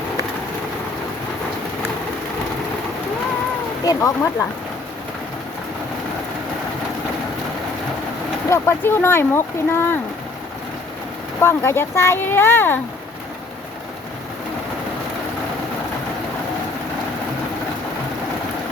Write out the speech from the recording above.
เต้นออกหมดล่ะ เลือกปลาซิวน้อยหมกพี่น้อง กล้องก็จะใส่เด้อ